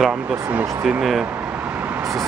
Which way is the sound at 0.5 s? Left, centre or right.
Centre.